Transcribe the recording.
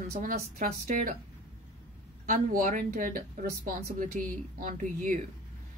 Someone has thrusted unwarranted responsibility onto you.